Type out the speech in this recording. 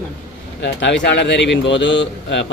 தவிசாளர் தெரிவின் போது.